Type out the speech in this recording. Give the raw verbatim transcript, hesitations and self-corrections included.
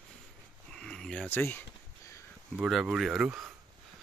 यहाँ चाहिँ बुढाबुढीहरू।